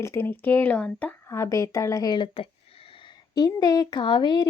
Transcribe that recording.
ಹೇಳ್ತೀನಿ ಕೇಳು ಅಂತ ಆ ಬೇತಾಳ ಹೇಳುತ್ತೆ. ಹಿಂದೆ ಕಾವೇರಿ.